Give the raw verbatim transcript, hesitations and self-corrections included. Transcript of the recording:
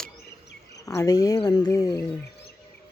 அதையே வந்து.